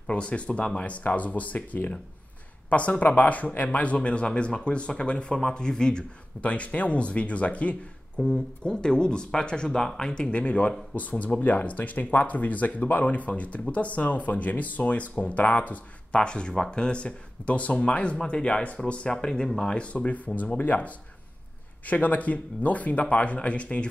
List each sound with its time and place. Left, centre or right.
0.0 s speech: left
6.4 s speech: left
8.3 s speech: centre
19.8 s speech: left